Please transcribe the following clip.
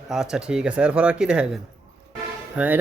আচ্ছা ঠিক আছে, এরপর আর কি দেখাবেন? হ্যাঁ।